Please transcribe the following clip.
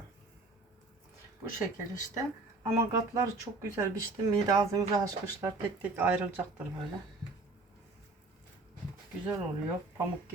Bu şekil işte. Ama katları çok güzel pişti miydi ağzınıza haşkışlar tek tek ayrılacaktır böyle. Güzel oluyor. Pamuk.